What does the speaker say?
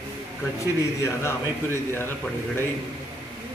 கட்சி ரீதியான அமைப்பு ரீதியான பணிகளை.